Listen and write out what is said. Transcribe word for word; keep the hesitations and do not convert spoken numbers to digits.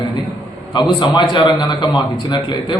కానీ తగు సమాచారం కనుక మాకు ఇచ్చినట్లయితే.